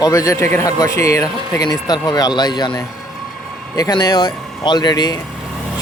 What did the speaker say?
কবে যে টেকেরহাটবাসী এর হাত থেকে নিস্তার পাবে আল্লাহই জানে। এখানে অলরেডি।